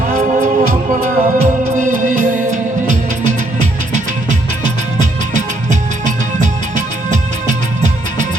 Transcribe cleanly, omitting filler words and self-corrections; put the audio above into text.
આપણા મંદિરે.